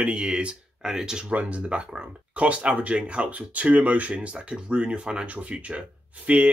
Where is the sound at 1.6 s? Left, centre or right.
Right.